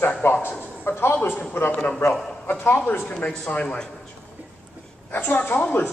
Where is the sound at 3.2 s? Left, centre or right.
Left.